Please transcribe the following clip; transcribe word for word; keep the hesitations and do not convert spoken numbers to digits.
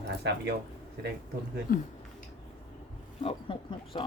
หาสามเอียวจะได้ทุนขึ้น ออกหกหกสอง